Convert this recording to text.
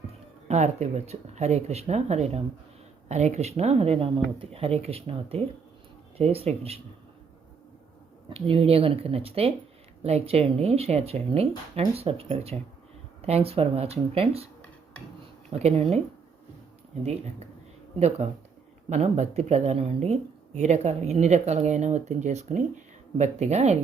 ఆరతి ఇవ్వచ్చు. హరే కృష్ణ హరే రామ, హరే కృష్ణ హరే రామావతి, హరే కృష్ణావతి, జై శ్రీకృష్ణ. ఈ వీడియో కనుక నచ్చితే లైక్ చేయండి, షేర్ చేయండి అండ్ సబ్స్క్రైబ్ చేయండి. Thanks for watching friends. ఓకేనండి, ఇది లెక్క. ఇది ఒక మనం భక్తి ప్రధానం అండి. ఎన్ని రకాలుగా అయినా ఒత్తిడి చేసుకుని భక్తిగా.